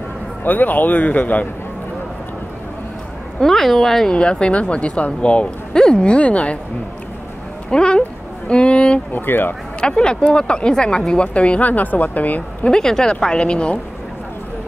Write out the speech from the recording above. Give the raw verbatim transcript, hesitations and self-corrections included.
I think I order this time. Now I know why you are famous for this one. Wow. This is really nice. Mm. Mm. Mm. Okay lah. I feel like hot dog inside must be watery. This one is not so watery. Maybe you can try the part and let me know.